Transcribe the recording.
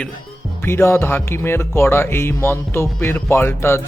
ফিরহাদ হাকিমের করা এই মন্তব্যের পাল্টা।